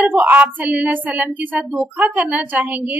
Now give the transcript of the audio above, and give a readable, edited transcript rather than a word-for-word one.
वो आप सल्लल्लाहु अलैहि वसल्लम के साथ धोखा करना चाहेंगे।